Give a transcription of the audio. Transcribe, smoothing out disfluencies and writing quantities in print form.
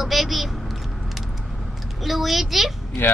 Baby Luigi? Yeah.